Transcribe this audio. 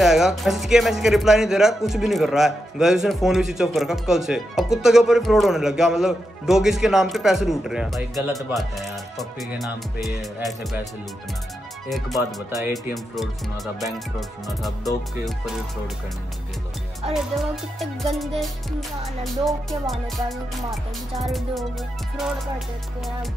आएगा। मैसेज किया, मैसेज का रिप्लाई नहीं दे रहा, कुछ भी नहीं कर रहा है। गाइस उसने फोन भी स्विच ऑफ कर रखा कल से। अब कुत्तों के ऊपर भी फ्रॉड होने लग गया, मतलब डॉगीज के नाम पे पैसे लूट रहे हैं। भाई गलत बात है यार, पप्पी के नाम पे ऐसे पैसे लूटना यार। एक बात बता, एटीएम फ्रॉड सुना था, बैंक फ्रॉड सुना था, अब डॉग के ऊपर भी फ्रॉड करने लग गए लोग यार। अरे देखो कितने गंदे इंसान है, डॉग के बहाने पैसे कमाते हैं बेचारे डॉग, फ्रॉड कर देते हैं।